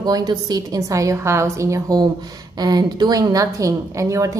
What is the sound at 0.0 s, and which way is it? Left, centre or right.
A woman's voice, right.